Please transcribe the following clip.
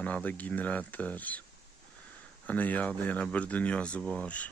Anaqada generator. Ana yoqda yana bir dunyosi bor.